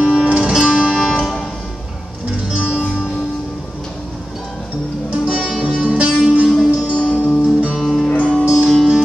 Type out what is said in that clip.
(no speech)